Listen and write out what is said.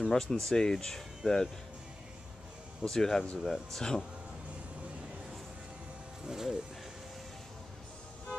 Some Russian sage that we'll see what happens with that. So, all right.